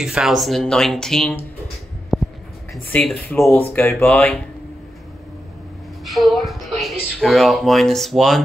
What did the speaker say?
2019. You can see the floors go by. 4 minus 1. Here are -1.